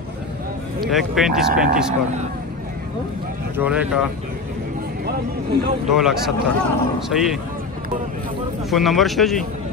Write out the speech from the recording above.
1.35 35 पर जोड़े का 2,70,000। सही है। फ़ोन नंबर है जी?